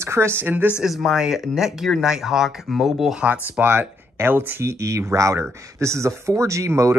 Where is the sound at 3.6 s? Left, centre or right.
Right.